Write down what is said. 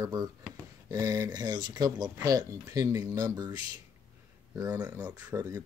And it has a couple of patent pending numbers here on it, and I'll try to get